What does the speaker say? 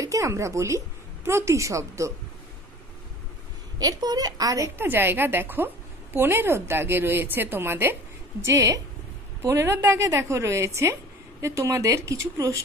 আমরা বলি প্রতিশব্দ। এরপরে আর একটা জায়গা দেখো, 15 দাগে রয়েছে তোমাদের, যে 15 দাগে দেখো রয়েছে যে তোমাদের কিছু প্রশ্ন।